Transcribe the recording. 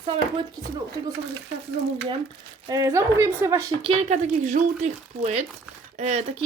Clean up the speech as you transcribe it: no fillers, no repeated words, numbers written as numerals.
Same płytki co do tego samego sprzętu zamówiłem. Zamówiłem sobie właśnie kilka takich żółtych płyt. Takich.